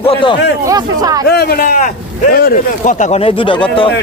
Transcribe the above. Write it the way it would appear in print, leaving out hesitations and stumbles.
কত? কথা কন, এই দুইটা কত?